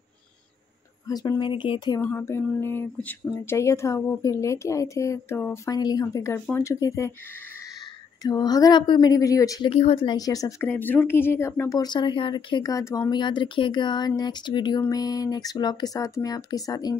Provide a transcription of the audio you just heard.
Husband मेरे गए थे वहाँ पे, उन्होंने कुछ उन्हें चाहिए था वो फिर लेके आए थे। तो फाइनली हम फिर घर पहुँच चुके थे। तो अगर आपको मेरी वीडियो अच्छी लगी हो तो like share subscribe ज़रूर कीजिएगा। अपना बहुत सारा ख्याल रखिएगा, दुआओं में याद रखिएगा। नेक्स्ट वीडियो में नेक्स्ट व्लॉग के साथ मैं आपके साथ।